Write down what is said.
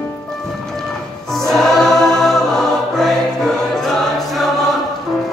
Celebrate good times, come on.